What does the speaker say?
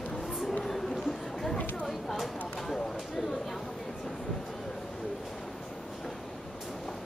可还是会一条一条吧，就是如果你要后面青色。对。